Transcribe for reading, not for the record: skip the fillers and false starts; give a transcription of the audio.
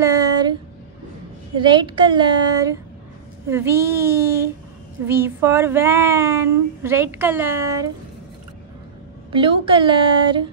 Red color. V, V for van, red color. Blue color.